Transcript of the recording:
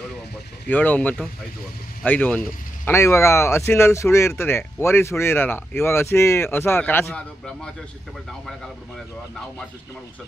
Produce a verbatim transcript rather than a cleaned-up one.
ಏಳು ಒಂಬತ್ತು ಐದು ಒಂದು. ಅಣ್ಣ, ಇವಾಗ ಹಸಿನಲ್ಲಿ ಸುಳಿ ಇರ್ತದೆ, ಓರಿ ಸುಳಿ ಇರಲ್ಲ. ಇವಾಗ ಹಸಿ ಹೊಸ ಕ್ರಾಸ್ ಅದು ಬ್ರಹ್ಮಾಚಾರ್ಯ ಸಿಸ್ಟಮ್ ನಾವು ಮಾಡೋಕ್ಕಾಗಲ್ಲ ಬಿಡು ಮನೆ, ಅದು ನಾವು ಮಾಡಿ ಸಿಸ್ಟಮ್ ಮಾಡಿ.